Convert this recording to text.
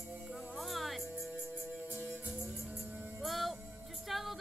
Come on. Well, just download.